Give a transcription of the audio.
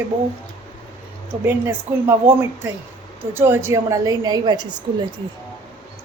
બહુ. તો બેનને સ્કૂલમાં વોમિટ થઈ, તો જો હજી હમણાં લઈને આવ્યા છે સ્કૂલેથી.